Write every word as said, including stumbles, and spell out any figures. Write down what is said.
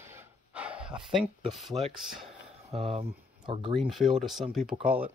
I think the Flex, um, or Greenfield as some people call it.